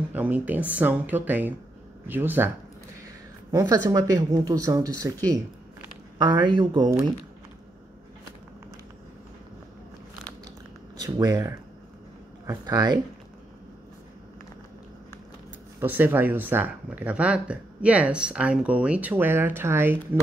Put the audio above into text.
É uma intenção que eu tenho de usar. Vamos fazer uma pergunta usando isso aqui? Are you going to wear a tie? Você vai usar uma gravata? Yes, I'm going to wear a tie.